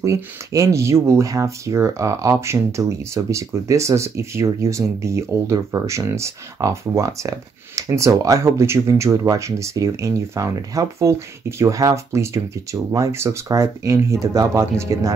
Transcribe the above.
And you will have here option delete. So basically this is if you're using the older versions of WhatsApp. And so I hope that you've enjoyed watching this video and you found it helpful. If you have, please don't forget to like, subscribe, and hit the bell button to get